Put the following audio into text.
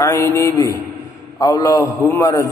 Aini bih. Allahumma.